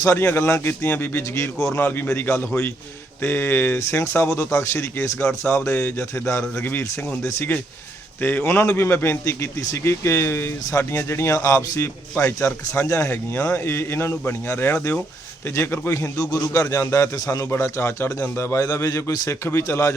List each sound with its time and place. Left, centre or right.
0.0 s a man's voice: left
0.3 s a man's voice: left
1.8 s a man's voice: left
2.0 s a man's voice: left
3.8 s a man's voice: left
8.2 s a man's voice: left
8.4 s a man's voice: left
11.3 s a man's voice: left
12.2 s a man's voice: left
12.6 s a man's voice: left
17.4 s a man's voice: left
18.6 s a man's voice: left